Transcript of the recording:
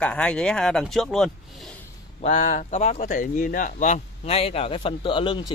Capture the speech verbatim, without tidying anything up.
Cả hai ghế đằng trước luôn. Và các bác có thể nhìn ạ, vâng, ngay cả cái phần tựa lưng.